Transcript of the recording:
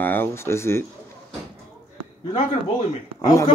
Hours. That's it. You're not going to bully me. I'm not.